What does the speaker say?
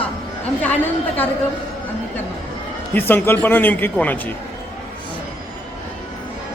आमचा आनंद कार्यक्रम आम्ही करणार. ही संकल्पना नेमकी कोणाची?